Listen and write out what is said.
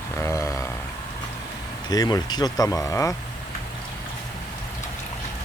자, 대물 키로따마.